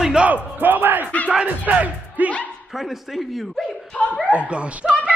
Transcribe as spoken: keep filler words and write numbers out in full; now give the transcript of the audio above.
No, go away! He's trying to save! He's trying to save you. Wait, Topper? Oh gosh. Topper!